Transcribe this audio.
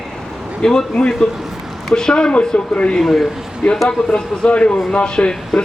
І от ми тут пишаємося Україною і отак от розбазарюємо наші.